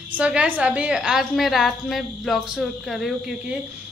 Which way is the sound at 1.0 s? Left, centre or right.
Centre.